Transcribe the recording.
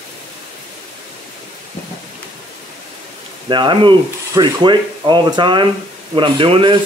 Now I move pretty quick all the time when I'm doing this.